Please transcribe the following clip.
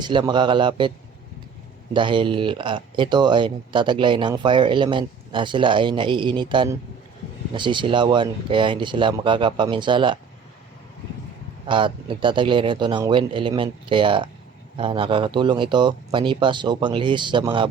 Sila makakalapit dahil ito ay nagtataglay ng fire element, sila ay naiinitan, nasisilawan, kaya hindi sila makakapaminsala. At nagtataglay rin ito ng wind element, kaya nakakatulong ito panipas o panglihis sa mga